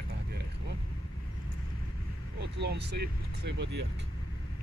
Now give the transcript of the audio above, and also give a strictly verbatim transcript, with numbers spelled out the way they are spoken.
هذه يا اخوان، وتلونسي القصيبه ديالك.